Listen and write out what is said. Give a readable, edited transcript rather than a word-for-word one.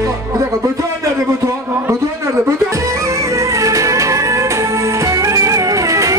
Bir dakika, Batuhan nerede Batuhan? Batuhan nerede? Batuhan!